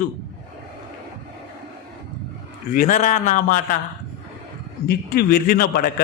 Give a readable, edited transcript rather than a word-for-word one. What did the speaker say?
వినరా నా మాట, నిట్టి వెర్రిన పడక.